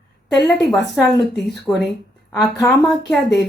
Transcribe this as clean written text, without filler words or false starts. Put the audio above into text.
తెల్లటి వస్త్రాలను తీసుకొని ఆ కామాఖ్యాదేవి.